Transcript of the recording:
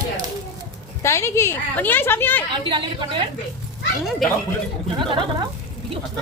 তাই নাকি? ও নিয়ে আয়, সব নিয়ে আয়। আন্টির আনলিমিটেড কন্টেন্ট। দাঁড়াও, খুলে দিই, খুলে দিই, দাঁড়াও। দাঁড়াও।